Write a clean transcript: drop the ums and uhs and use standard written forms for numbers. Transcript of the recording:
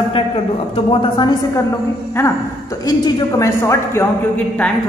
Subtract कर दो। अब तो बहुत आसानी से कर लोगे, है ना। तो इन चीज़ों को मैं शॉर्ट किया हूँ क्योंकि टाइम।